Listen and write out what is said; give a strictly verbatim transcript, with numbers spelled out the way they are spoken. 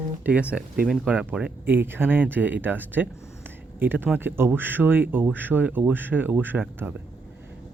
ঠিক আছে? পেমেন্ট করার পরে এইখানে যে এটা আসছে, এটা তোমাকে অবশ্যই অবশ্যই অবশ্যই অবশ্যই রাখতে হবে।